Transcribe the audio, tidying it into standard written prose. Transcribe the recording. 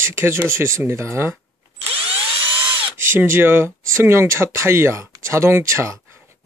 시켜줄 수 있습니다. 심지어 승용차 타이어, 자동차,